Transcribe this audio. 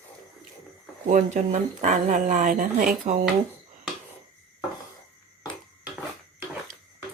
กวนจนน้ำตาลละลายนะให้เขา